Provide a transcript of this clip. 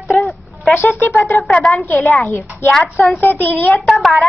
प्रशस्तीपत्र प्रदान केले आहे. याच संस्थेतील इयत्ता 12.